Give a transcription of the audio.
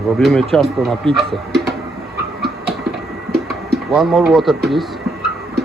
Robimy ciasto na pizzę. One more water, please.